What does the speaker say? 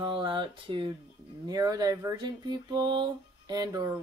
Call out to neurodivergent people and or